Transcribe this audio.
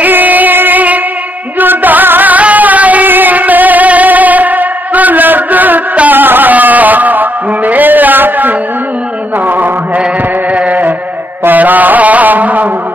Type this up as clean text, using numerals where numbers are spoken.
जुदाई में सुलगता मेरा सीना है, पड़ा हूँ।